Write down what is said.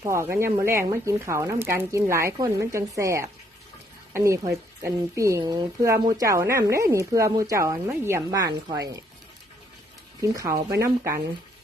พ้อกันยามมื้อแลงมากินข้าวนำกันกินหลายคนมันจั่งแซ่บ อันนี้ข่อยอันปิ้งเพื่อหมู่เจ้านำเด้นี่ เพื่อหมู่เจ้าอันมาเยี่ยมบ้านข่อย กินข้าวไปนำกัน